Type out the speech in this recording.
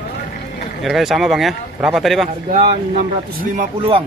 Ini harganya sama Bang ya. Berapa tadi Bang? Harga 650 Bang.